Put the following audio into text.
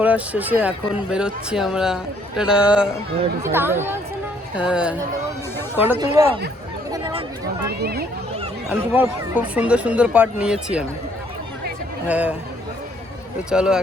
ঘোরার শেষে এখন বেরোচ্ছি আমরা। টাটা। হ্যাঁ, কটা তুলবা? আমি তোমার খুব সুন্দর সুন্দর পার্ট নিয়েছি আমি। হ্যাঁ, তো চলো।